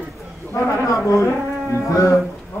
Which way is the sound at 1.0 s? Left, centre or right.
Left.